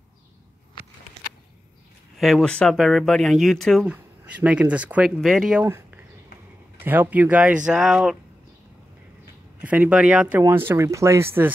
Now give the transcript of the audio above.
Hey, what's up everybody on YouTube? Just making this quick video to help you guys out. If anybody out there wants to replace this